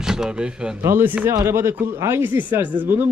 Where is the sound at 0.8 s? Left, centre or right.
Right.